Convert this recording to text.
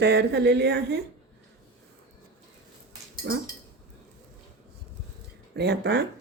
तयार झालेली आहे. आणि आता.